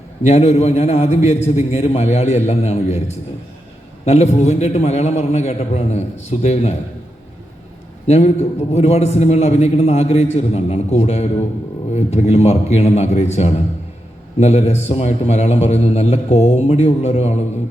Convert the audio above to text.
ഞാൻ ആദ്യം വിചാരിച്ചത് ഇങ്ങേര് മലയാളി അല്ലെന്നാണ് വിചാരിച്ചത്. നല്ല ഫ്ലുവന്റായിട്ട് മലയാളം പറഞ്ഞ കേട്ടപ്പോഴാണ് സുദേവ് നായർ. ഞാൻ ഒരുപാട് സിനിമകളിൽ അഭിനയിക്കണമെന്ന് ആഗ്രഹിച്ചിരുന്നതാണ്. കൂടെ ഒരു എപ്പോഴെങ്കിലും വർക്ക് ചെയ്യണമെന്ന് ആഗ്രഹിച്ചാണ്. നല്ല രസമായിട്ട് മലയാളം പറയുന്നു, നല്ല കോമഡി ഉള്ള ഒരാൾ.